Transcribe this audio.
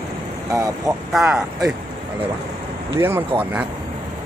เพาะกล้า เอ้ย อะไรวะ เลี้ยงมันก่อนนะฮะ